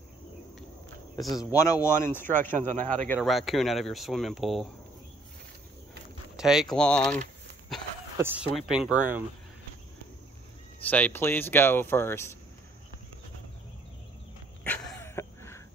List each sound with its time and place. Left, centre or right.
1.2 s speech: centre
1.5 s speech: centre
2.7 s speech: right
3.1 s speech: centre
6.3 s speech: centre
8.2 s speech: centre
10.9 s speech: centre
14.6 s a sound: centre